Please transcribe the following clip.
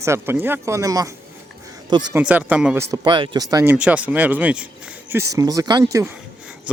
Концерту ніякого нема. Тут з концертами виступають останнім часом, ну, я розумію, щось музикантів.